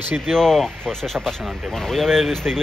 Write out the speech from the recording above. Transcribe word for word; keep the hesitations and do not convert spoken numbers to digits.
Sitio pues es apasionante. Bueno, voy a ver esta iglesia.